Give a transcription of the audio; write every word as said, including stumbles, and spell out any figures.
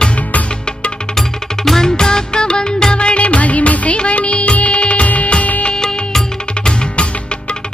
மண் காக்க வந்தவளே மகிமை செய்வனியே.